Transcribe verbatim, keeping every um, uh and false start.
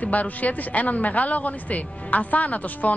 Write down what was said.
Την παρουσία της έναν μεγάλο αγωνιστή. Αθάνατος φόνος.